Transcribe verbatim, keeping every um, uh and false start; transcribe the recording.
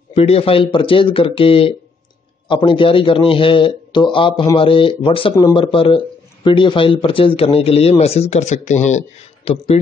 P D F file purchase करके अपनी तैयारी करनी है तो आप हमारे व्हाट्सएप नंबर पर P D F file purchase करने के लिए मैसेज कर सकते हैं। तो पी।